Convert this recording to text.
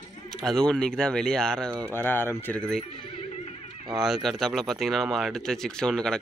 அதுவும் இன்றைக்கி தான் வெளியே வர ஆரம்பிச்சிருக்குது. அதுக்கு அடுத்தாப்புல பார்த்தீங்கன்னா நம்ம அடுத்த சிக்ஸ் ஒன்று கிடக்கு.